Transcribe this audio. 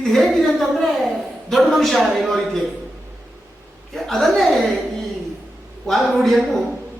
ಇದು ಹೇಗಿದೆ ಅಂತಂದರೆ ದೊಡ್ಡ ಮನುಷ್ಯ ಎನ್ನುವ ರೀತಿಯಲ್ಲಿ. ಅದನ್ನೇ ಈ ವಾಗ್ರೂಢಿಯನ್ನು.